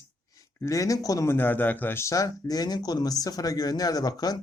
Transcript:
L'nin konumu nerede arkadaşlar? L'nin konumu 0'a göre nerede bakın?